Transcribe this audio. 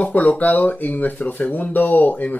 Hemos colocado en nuestro segundo